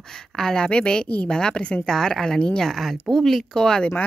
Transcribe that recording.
A la bebé y van a presentar a la niña al público. Además,